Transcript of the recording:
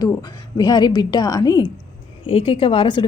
విహారి బిడ్డ అని ఏకైక వారసుడు.